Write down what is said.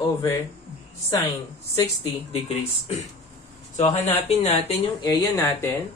Over sine 60 degrees. So, hanapin natin yung area natin.